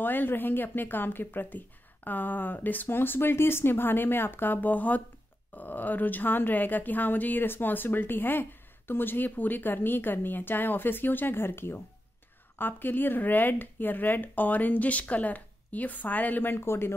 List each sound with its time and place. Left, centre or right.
0.0 s speech: left
16.5 s speech: left